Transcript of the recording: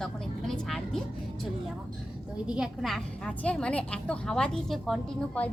তখন একটুখানি ঝাড় দিয়ে চলে যাবো। তো ওইদিকে এখন আছে, মানে এত হাওয়া দিয়েছে কন্টিনিউ।